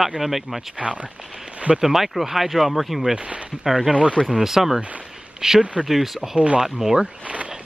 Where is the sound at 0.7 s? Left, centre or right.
Right.